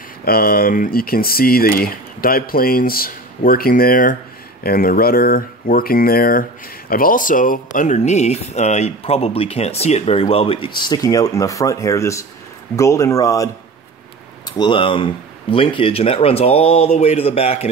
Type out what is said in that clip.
You can see the dive planes working there and the rudder working there. I've also, underneath, you probably can't see it very well, but it's sticking out in the front here, this goldenrod linkage, and that runs all the way to the back, and